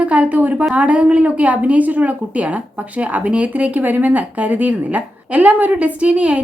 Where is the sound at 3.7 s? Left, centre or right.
Right.